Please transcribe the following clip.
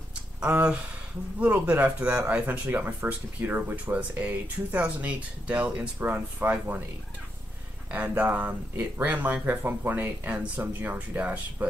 A little bit after that, I eventually got my first computer, which was a 2008 Dell Inspiron 518. And it ran Minecraft 1.8 and some Geometry Dash, but